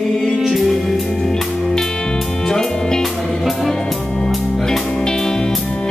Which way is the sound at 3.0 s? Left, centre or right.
Centre.